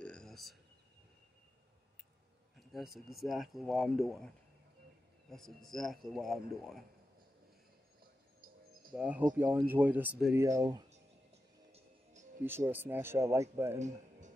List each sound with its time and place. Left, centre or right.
0.0 s a sound: centre
2.7 s speech: centre
5.3 s speech: centre
8.9 s speech: centre
11.7 s music: right
12.4 s speech: centre
13.7 s music: right